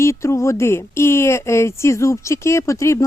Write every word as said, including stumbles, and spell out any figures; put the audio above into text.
Літру води. І е, ці зубчики потрібно.